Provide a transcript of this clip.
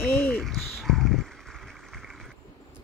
H.